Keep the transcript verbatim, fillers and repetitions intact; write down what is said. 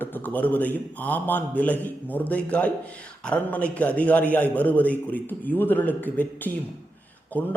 வருவதையும், ஆமான் விலகி மொர்தெகாய் அரண்மனைக்கு அதிகாரியாய் வருவதை குறித்தும், யூதர்களுக்கு வெற்றியும் கொண்டா.